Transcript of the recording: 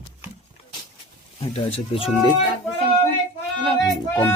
এটা আছে পেছন দিক। কম।